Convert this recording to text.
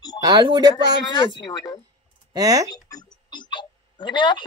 All who dey on Facebook? Eh? Give me a